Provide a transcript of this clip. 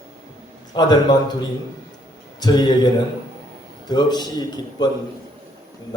아들만 둘인 저희에게는 더없이 기쁜.